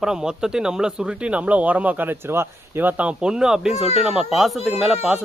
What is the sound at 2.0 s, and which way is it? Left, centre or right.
Speech, right.